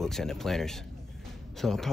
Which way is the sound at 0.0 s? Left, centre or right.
Centre.